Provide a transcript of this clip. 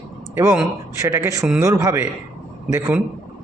এবং সেটাকে সুন্দরভাবে দেখুন।